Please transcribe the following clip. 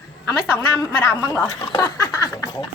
เอาไม่ส่องหน้ามาดามบ้างเหรอ